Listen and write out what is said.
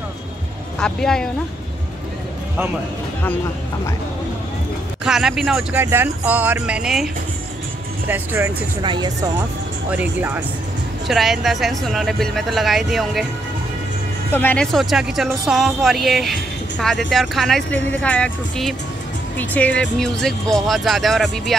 आप भी आए हो ना? हम आए। हम आए। खाना पीना हो चुका है डन, और मैंने रेस्टोरेंट से चुनाई है सौंफ और एक गिलास। चुराए in the sense उन्होंने बिल में तो लगा ही दिए होंगे, तो मैंने सोचा कि चलो सौंफ और ये खा देते हैं। और खाना इसलिए नहीं दिखाया क्योंकि पीछे म्यूज़िक बहुत ज़्यादा है और अभी भी।